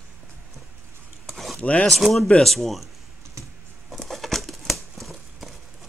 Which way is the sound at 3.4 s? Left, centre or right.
Right.